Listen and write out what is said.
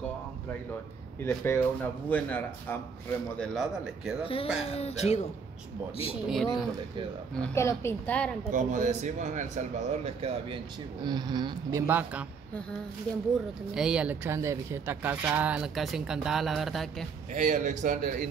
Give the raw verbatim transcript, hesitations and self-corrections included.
Compra y, lo, y le pega una buena remodelada, le queda chido. Bonito, bonito le queda. Uh-huh. Que lo pintaran. Como decimos en El Salvador, les queda bien chivo. Uh-huh. Bien vaca. Ajá, bien burro también. Ey, Alexander, esta casa, la casa encantada, la verdad que. Ey, Alexander.